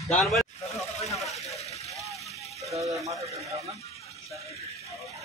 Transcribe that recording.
దానివల్ల.